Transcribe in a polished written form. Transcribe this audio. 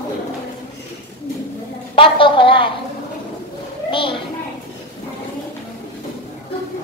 Butterfly. Bee.